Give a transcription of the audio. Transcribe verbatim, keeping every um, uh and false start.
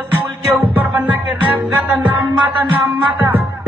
School के ऊपर बना के रैप गाता, नाम माता नाम माता।